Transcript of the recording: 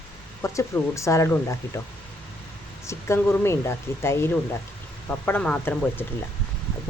കുറച്ച് fruit സാലഡും ഉണ്ടാക്കിട്ടോ. Chicken kurma ഉണ്ടാക്കി, തൈരും ഉണ്ടാക്കി. പപ്പടം മാത്രം പൊരിച്ചിട്ടില്ല. അത്.